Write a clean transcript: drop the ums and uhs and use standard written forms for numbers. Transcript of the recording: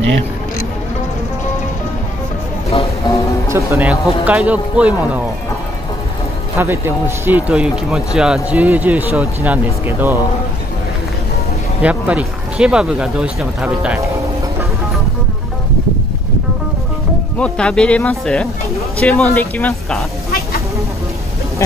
ね。ちょっとね、北海道っぽいものを食べてほしいという気持ちは重々承知なんですけど、やっぱりケバブがどうしても食べたい。もう食べれます？注文できますか？はい。